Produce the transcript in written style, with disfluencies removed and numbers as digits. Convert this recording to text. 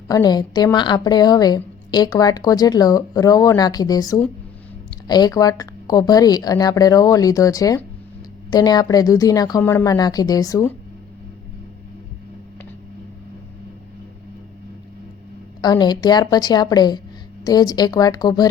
અને તેમાં આપણે હવે એક વાટકો જેટલો રવો નાખી દઈશું. એક વાટકો ભરી અને આપણે રવો લીધો છે, તેને આપણે દૂધીના ખમણમાં નાખી દઈશું. અને ત્યાર પછી આપણે તે જ એક વાટકો ભરી.